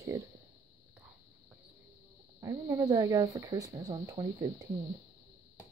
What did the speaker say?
Kid. I remember that I got it for Christmas on 2015.